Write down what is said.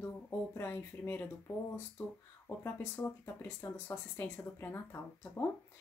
Ou para a enfermeira do posto, ou para a pessoa que está prestando a sua assistência do pré-natal, tá bom?